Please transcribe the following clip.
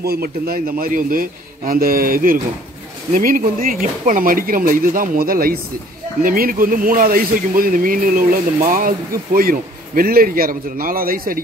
போது மட்டும்தான் இந்த மாதிரி வந்து அந்த இது இருக்கும். இந்த மீனுக்கு வந்து இப்போ நம்ம அடிக்கிறோம்ல, இதுதான் முதல் ஐஸ். இந்த மீனுக்கு வந்து மூணாவது ஐஸ் வைக்கும்போது இந்த மீனில் உள்ள அந்த மாவுக்கு போயிடும், வெள்ளை அடிக்க ஆரம்பிச்சிடும். நாலாவது ஐஸ்.